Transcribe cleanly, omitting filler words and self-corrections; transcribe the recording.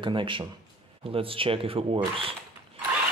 Connection. Let's check if it works.